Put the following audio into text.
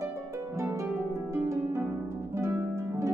(no speech)